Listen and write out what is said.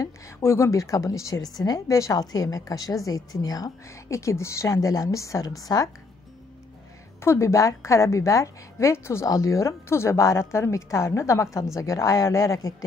Uygun bir kabın içerisine 5-6 yemek kaşığı zeytinyağı, 2 diş rendelenmiş sarımsak, pul biber, karabiber ve tuz alıyorum. Tuz ve baharatların miktarını damak tadınıza göre ayarlayarak ekleyin.